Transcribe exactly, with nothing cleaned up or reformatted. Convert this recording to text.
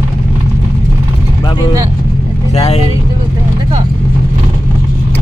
बाबू चाय। देखो।